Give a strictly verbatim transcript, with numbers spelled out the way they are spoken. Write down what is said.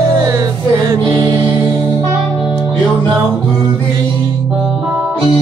F M I. Eu não pedi.